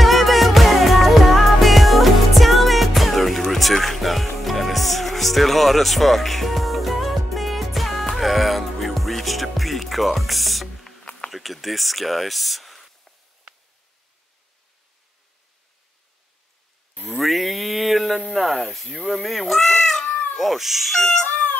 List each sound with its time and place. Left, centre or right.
0.0 s music: centre
11.2 s a sound: centre
17.0 s speech: centre
20.1 s cat: left
20.3 s speech: centre
21.2 s a sound: left